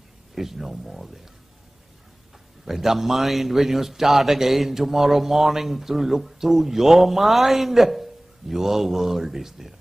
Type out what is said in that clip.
is no more there. But the mind, when you start again tomorrow morning to look through your mind, your world is there.